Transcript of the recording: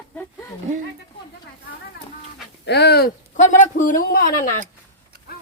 เออ คนมาละผืนนึงบ่นั่นน่ะ